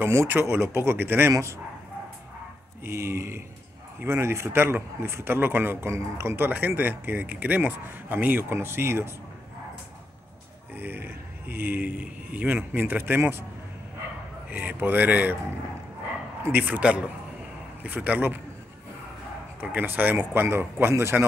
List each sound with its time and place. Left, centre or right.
0.0 s a man's voice: right
2.8 s a man's voice: right
10.8 s speech: right
14.5 s speech: right
16.5 s speech: right
19.6 s a man's voice: right